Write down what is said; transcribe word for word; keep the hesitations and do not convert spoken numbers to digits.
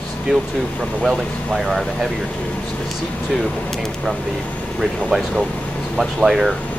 Steel tube from the welding supplier are the heavier tubes. The seat tube came from the original bicycle. It's much lighter.